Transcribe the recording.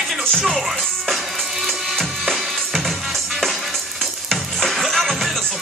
Shores. The elementals.